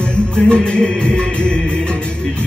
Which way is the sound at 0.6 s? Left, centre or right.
Left.